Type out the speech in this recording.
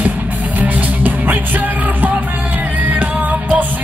Richard.